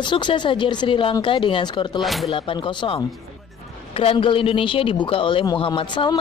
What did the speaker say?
Sukses hajar Sri Lanka dengan skor telak 8-0. Keran gol Indonesia dibuka oleh Muhammad Salman.